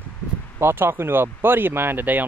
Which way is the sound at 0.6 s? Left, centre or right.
Right.